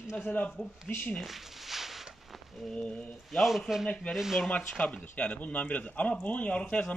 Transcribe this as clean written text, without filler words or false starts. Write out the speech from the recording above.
Mesela bu dişinin yavrusu örnek vereyim normal çıkabilir. Yani bundan biraz ama bunun yavrusu her zaman